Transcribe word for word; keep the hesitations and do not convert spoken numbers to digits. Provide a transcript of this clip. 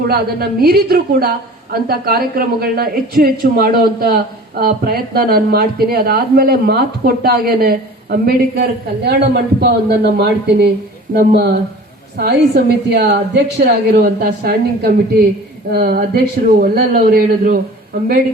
ಕೂಡ ಅದನ್ನ ಮೀರಿದ್ರು ಕೂಡ ಅಂತ ಕಾರ್ಯಕ್ರಮಗಳನ್ನ ಹೆಚ್ಚು ಹೆಚ್ಚು ಮಾಡುವಂತ ಆ, ಪ್ರಯತ್ನ ನಾನು ಮಾಡ್ತೀನಿ. ಅದಾದ್ಮೇಲೆ ಮಾತು ಕೊಟ್ಟಾಗೇನೆ ಅಂಬೇಡ್ಕರ್ ಕಲ್ಯಾಣ ಮಂಟಪ ಒಂದನ್ನ ಮಾಡ್ತೀನಿ. ನಮ್ಮ ಸ್ಥಾಯಿ ಸಮಿತಿಯ ಅಧ್ಯಕ್ಷರಾಗಿರುವಂತ ಸ್ಟ್ಯಾಂಡಿಂಗ್ ಕಮಿಟಿ ಆ, ಅಧ್ಯಕ್ಷರು ಒಲ್ಲಲ್ಲವರು ಹೇಳಿದ್ರು, ಅಂಬೇಡ್ಕರ್.